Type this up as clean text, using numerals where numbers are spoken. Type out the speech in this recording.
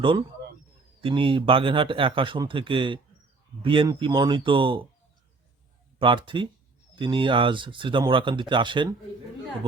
তিনি বাগেরহাট ১ আসন থেকে বিএনপি মনোনীত প্রার্থী। তিনি আজ শ্রীধাম ওড়াকান্দিতে আসেন।